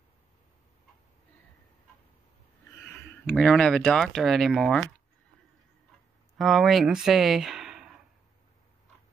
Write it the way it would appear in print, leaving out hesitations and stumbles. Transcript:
We don't have a doctor anymore. I'll wait and see.